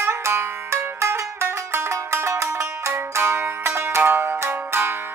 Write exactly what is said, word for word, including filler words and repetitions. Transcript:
(no speech)